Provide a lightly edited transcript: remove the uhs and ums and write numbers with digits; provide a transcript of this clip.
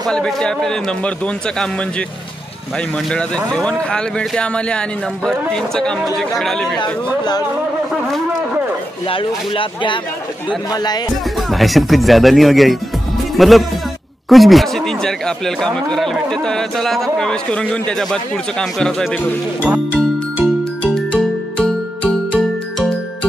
पाहायला भेटते आपल्याला. नंबर 2चं काम म्हणजे भाई मंडळाचं जेवण खायला भेटते आम्हाला आणि नंबर 3चं काम म्हणजे खेळायला भेटते. लाडू, गुलाबजाम, दूधमलाई. भाई साहब, कुछ ज्यादा नहीं हो गया ये? मतलब कुछ भी. असे 3-4 आपल्याला कामं करायला भेटते. तर चला, आता प्रवेश करून घेऊन त्याच्या बाद पुढचं काम करायचं आहे ते करू.